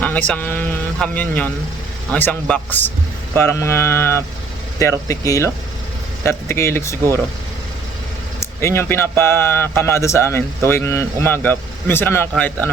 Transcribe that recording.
Ang isang ham yun, ang isang box, parang mga 30 kilo. 30 kilo siguro. Yun yung pinapakamada sa amin tuwing umaga. Minsan naman kahit ano.